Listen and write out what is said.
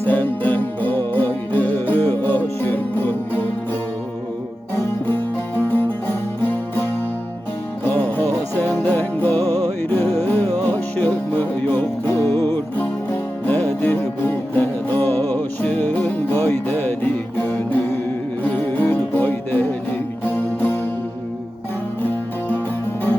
Senden gayrı aşık mı yoktur? Daha senden gayrı aşık mı yoktur? Nedir bu telaşın vay deli gönül, vay deli gönül.